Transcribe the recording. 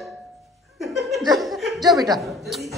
जा, जा बेटा।